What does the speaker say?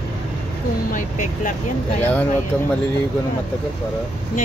Kung may peklak yan, Kailangan huwag kang maliligo ng matagal para.